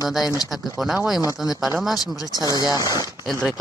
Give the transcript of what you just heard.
Donde hay un estanque con agua y un montón de palomas. Hemos echado ya el reclamo.